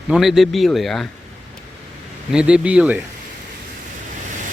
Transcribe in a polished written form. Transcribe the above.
Ну не дебіли, а? Не дебіли.